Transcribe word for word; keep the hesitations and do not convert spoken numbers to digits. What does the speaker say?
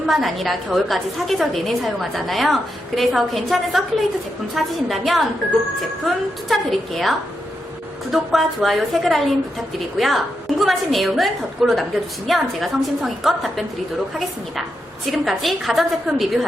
뿐만 아니라 겨울까지 사계절 내내 사용하잖아요. 그래서 괜찮은 서큘레이터 제품 찾으신다면 보급 제품 추천드릴게요. 구독과 좋아요, 새글 알림 부탁드리고요. 궁금하신 내용은 댓글로 남겨주시면 제가 성심성의껏 답변 드리도록 하겠습니다. 지금까지 가전제품 리뷰.